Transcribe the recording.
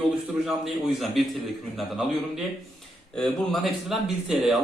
Oluşturacağım diye. O yüzden 1 TL'lik ürünlerden alıyorum diye. Bunların hepsini ben 1 TL'ye aldım.